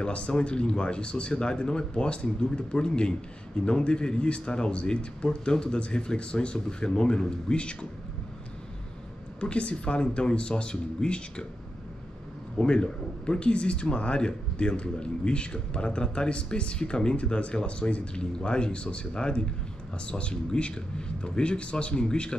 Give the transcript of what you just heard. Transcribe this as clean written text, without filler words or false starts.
Relação entre linguagem e sociedade não é posta em dúvida por ninguém e não deveria estar ausente, portanto, das reflexões sobre o fenômeno linguístico? Por que se fala então em sociolinguística? Ou melhor, por que existe uma área dentro da linguística para tratar especificamente das relações entre linguagem e sociedade, a sociolinguística? Então veja que sociolinguística